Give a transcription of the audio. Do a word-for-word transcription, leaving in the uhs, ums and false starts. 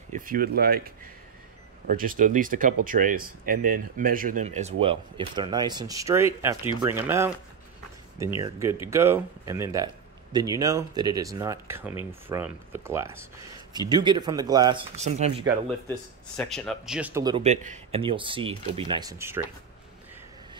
If you would like, or just at least a couple trays, and then measure them as well. If they're nice and straight after you bring them out, then you're good to go, and then that then you know that it is not coming from the glass. If you do get it from the glass, sometimes you gotta lift this section up just a little bit, and you'll see they'll be nice and straight.